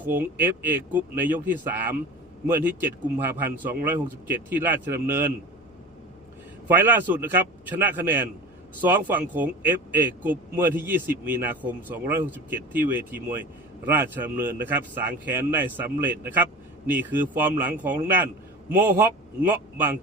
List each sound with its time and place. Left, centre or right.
0.0 s a man's voice: centre
6.7 s a man's voice: centre
18.8 s a man's voice: centre